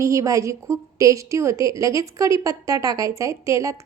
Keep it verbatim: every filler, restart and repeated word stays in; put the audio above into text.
ही भाजी खूप टेस्टी होते. लगेच कढीपत्ता टाकायचा आहे तेलात.